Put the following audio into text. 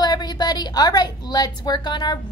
Everybody. All right, let's work on our